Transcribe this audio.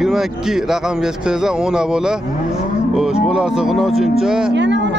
22 raqamga chiqsangiz ham ona bola. Xo'sh, bolasi g'unochincha. Yana.